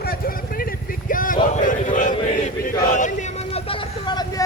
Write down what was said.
പ്രീണിപ്പിക്കാൻ നിയമങ്ങൾ തകർത്തു കളഞ്ഞ്.